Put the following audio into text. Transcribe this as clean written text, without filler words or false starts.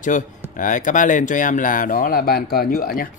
Chơi. Đấy, các bác lên cho em là đó là bàn cờ nhựa nhá.